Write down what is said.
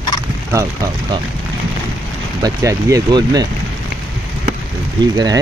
खाओ खाओ खाओ। बच्चा लिए गोद में, भीग रहे हैं।